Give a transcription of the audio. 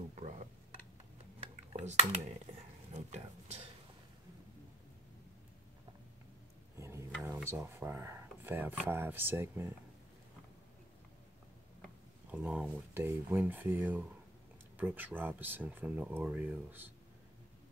Brock was the man, no doubt. And he rounds off our Fab Five segment, along with Dave Winfield, Brooks Robinson from the Orioles,